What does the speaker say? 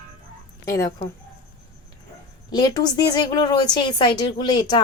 এই দেখো লেটুস দিয়ে যেগুলো রয়েছে এই সাইডেরগুলো, এটা।